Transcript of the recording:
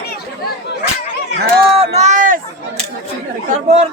ও nice. তারপর।